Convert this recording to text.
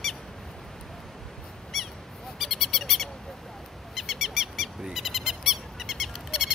Briga.